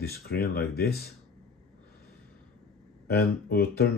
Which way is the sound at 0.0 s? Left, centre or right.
Left.